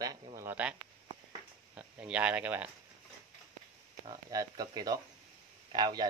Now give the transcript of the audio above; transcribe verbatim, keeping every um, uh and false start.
Tán nhưng mà lò tán. Đó, dàn dài đây các bạn. Đó, dài cực kỳ tốt, cao dài.